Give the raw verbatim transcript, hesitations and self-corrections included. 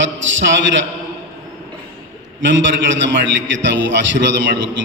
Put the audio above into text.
ಹತ್ತು ಸಾವಿರ ಮೆಂಬರ್ಗಳನ್ನು ಮಾಡಲಿಕ್ಕೆ ತಾವು ಆಶೀರ್ವಾದ ಮಾಡಬೇಕು.